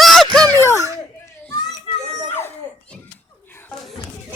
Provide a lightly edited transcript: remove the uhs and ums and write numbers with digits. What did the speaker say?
Kalkamıyor.